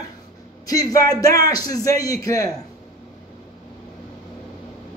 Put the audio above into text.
תיוודע שזה יקרה.